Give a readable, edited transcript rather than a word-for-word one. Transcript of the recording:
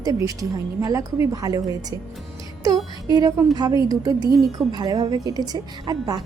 বৃষ্টি হয়নি, মেলা খুবই ভালো হয়েছে। তো এরকমভাবেই দুটো দিনই খুব ভালোভাবে কেটেছে। আর বাকি।